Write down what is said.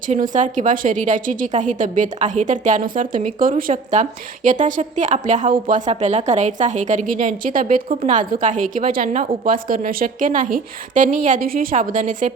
इच्छेनुसार किंवा शरीराची जी काही तब्येत आहे तर त्यानुसार तुम्ही करू शकता. यथाशक्ती आपल्या हा उपवास आपल्याला करायचा आहे, कारण की ज्यांची तब्येत खूप नाजूक आहे किंवा ज्यांना उपवास करणं शक्य नाही त्यांनी या दिवशी साबुदाण्याचे.